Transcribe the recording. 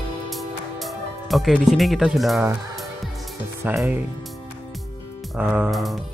Oke, di sini kita sudah selesai.